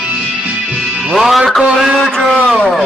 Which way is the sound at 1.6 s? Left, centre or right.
Centre.